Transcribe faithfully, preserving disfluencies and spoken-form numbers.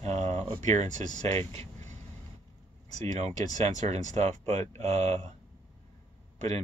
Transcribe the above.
uh, appearances sake, so you don't get censored and stuff. But uh, but in